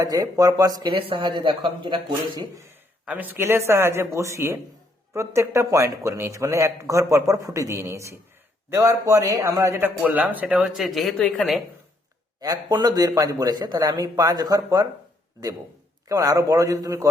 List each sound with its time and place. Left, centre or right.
0.0 s speech: right
3.1 s speech: right
3.4 s speech: right
10.1 s speech: centre
10.8 s speech: centre
12.4 s a man's voice: right
16.0 s a man's voice: right